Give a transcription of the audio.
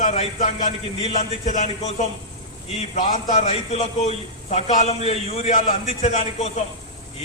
రైతాంగానికి నీళ్లు అందించేదానికోసం, ఈ ప్రాంత రైతులకు సకాలంలో యూరియాలు అందించేదానికోసం.